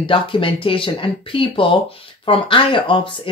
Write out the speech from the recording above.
Documentation and people from higher ups.